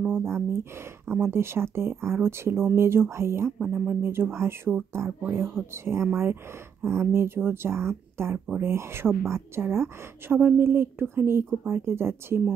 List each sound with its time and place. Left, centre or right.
0.0 s a woman's voice: right
3.7 s a woman's voice: right